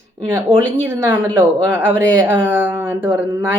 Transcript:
ഒളിഞ്ഞിരുന്നാണല്ലോ അവരെ എന്താ പറയുക,